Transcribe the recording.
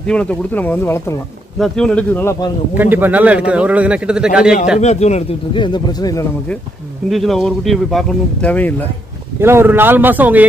தீவனத்தை கொடுத்து நம்ம வந்து வளர்த்துடலாம். இந்த தீவனம் எடுக்குது நல்லா பாருங்க. கண்டிப்பா நல்லா எடுக்குது. ஓரளவுக்கு கிட்டத்தட்ட காலியாகிட்ட அருமையாக தீவனம் எடுத்துக்கிட்டு இருக்கு. எந்த பிரச்சனையும் இல்லை நமக்கு. இண்டிவிஜுவலாக ஒவ்வொரு குட்டியும் போய் பார்க்கணும் தேவையும் இல்லை. இதெல்லாம் ஒரு 4 மாசம் உங்க.